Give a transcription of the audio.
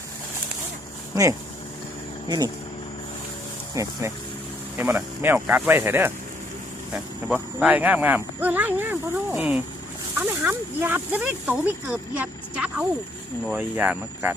นี่ นี่ นี่ นี่ นี่ เห็นบ่น่ะ แมวกัดไว้แท้เด้อ นะ เห็นบ่ ลายงามงาม เออ ลายงามพ่อโล เอาไหมหำ เหยียบ จะไม่โตมีเกิบเหยียบ จับเอา โอ้ย ย่านมันกัด